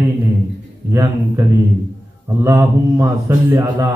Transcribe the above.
यनकली। अल्लाहुम्मा सल्ली अला।